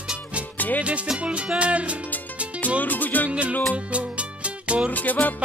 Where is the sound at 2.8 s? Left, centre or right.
Left.